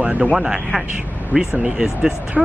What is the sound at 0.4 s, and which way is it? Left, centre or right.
Speech, centre.